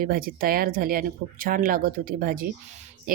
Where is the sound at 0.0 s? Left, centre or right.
Right.